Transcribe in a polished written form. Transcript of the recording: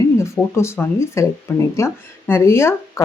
நீங்கள் ஃபோட்டோஸ் வாங்கி செலக்ட் பண்ணிக்கலாம். நிறையா.